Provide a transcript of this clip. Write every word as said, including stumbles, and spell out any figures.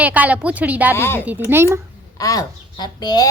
એ કાલે પૂંછડી દાબી દીધી હતી નહીં માં? આવ હપે.